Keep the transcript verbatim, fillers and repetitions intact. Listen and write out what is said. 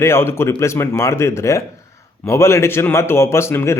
ಯಾವುದಕ್ಕೂ ರಿಪ್ಲೇಸ್ಮೆಂಟ್ ಮಾಡದೇ ಇದ್ದರೆ ಮೊಬೈಲ್ ಅಡಿಕ್ಷನ್ ಮತ್ತೆ ವಾಪಸ್ ನಿಮಗೆ.